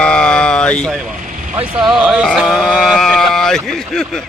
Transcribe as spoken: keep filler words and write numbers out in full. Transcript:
ーい。はいさーい。